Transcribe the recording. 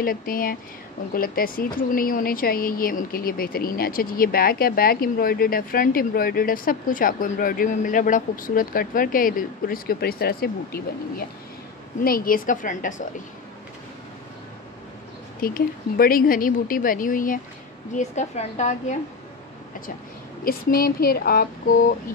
लगते हैं, उनको लगता है सी थ्रू नहीं होने चाहिए, ये उनके लिए बेहतरीन है। अच्छा जी, ये बैक है, बैक एम्ब्रॉयडर्ड है, फ्रंट एम्ब्रॉयडर्ड है, सब कुछ आपको एम्ब्रॉयडरी में मिल रहा है। बड़ा खूबसूरत कटवर्क है और इसके ऊपर इस तरह से बूटी बनी हुई है। नहीं, ये इसका फ्रंट है, सॉरी, ठीक है, बड़ी घनी बूटी बनी हुई है। ये इसका फ्रंट आ गया। अच्छा, इसमें फिर आपको।